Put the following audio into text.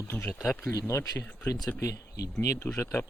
Дуже теплі ночі, в принципі, і дні дуже теплі.